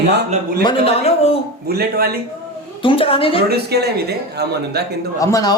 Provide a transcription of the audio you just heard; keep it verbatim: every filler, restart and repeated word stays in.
आपलं बुलेट म्हणून नाव ना भाऊ. बुलेट वाली. तुमच्या गाणे ते? प्रोड्यूस केलंय मी ते. हा, म्हणून दाखवीन तुम्हाला. म्हणा.